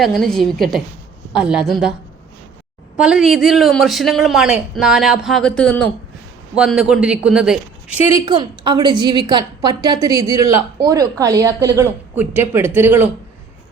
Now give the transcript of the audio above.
അങ്ങനെ ജീവിക്കട്ടെ, അല്ലാതെന്താ. പല രീതിയിലുള്ള വിമർശനങ്ങളുമാണ് നാനാഭാഗത്തു നിന്നും വന്നുകൊണ്ടിരിക്കുന്നത്. ശരിക്കും അവിടെ ജീവിക്കാൻ പറ്റാത്ത രീതിയിലുള്ള ഓരോ കളിയാക്കലുകളും കുറ്റപ്പെടുത്തലുകളും.